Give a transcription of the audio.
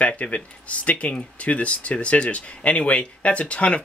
Effect of it sticking to the scissors. Anyway, that's a ton of